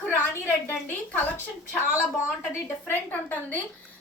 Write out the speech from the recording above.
రాణి red అండి. Collection చాలా బాగుంటది, డిఫరెంట్ ఉంటుంది.